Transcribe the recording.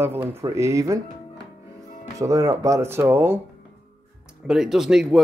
Level and pretty even. So they're not bad at all. But it does need work.